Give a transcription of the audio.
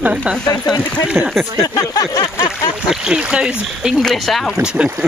Vote for independence. Keep those English out.